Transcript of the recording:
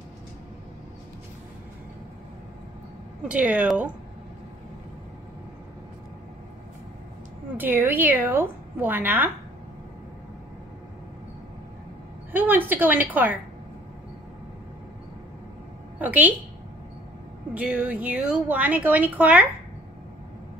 Do you wanna? Who wants to go in the car? Okay. Do you wanna go in the car?